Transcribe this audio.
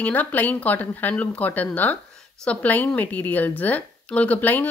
Plain cotton, handloom cotton தான். So plain materials உங்களுக்கு plain.